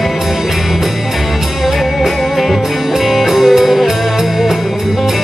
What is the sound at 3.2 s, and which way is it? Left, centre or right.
Music, centre.